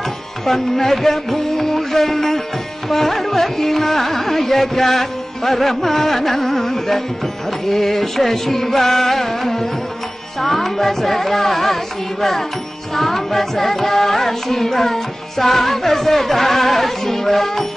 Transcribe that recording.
Pannagabhushana Parvati Nayaka Paramananda Haresha Shiva. Samba Sada Shiva, Samba Sada Shiva, Samba Sada Shiva.